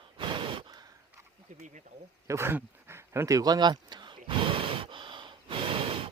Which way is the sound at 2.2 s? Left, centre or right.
Right.